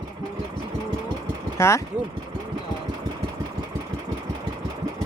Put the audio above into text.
Bulag siguro. Ha? Yun.